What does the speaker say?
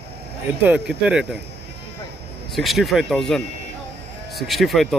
ఎంత కితే రేట్? 65,000. 65,000.